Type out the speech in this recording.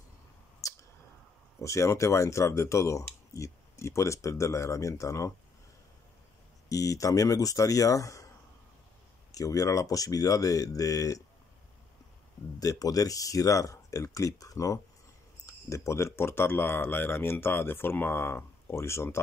O sea, no te va a entrar de todo y puedes perder la herramienta, ¿no? Y también me gustaría que hubiera la posibilidad de poder girar el clip, ¿no? De poder portar la herramienta de forma horizontal.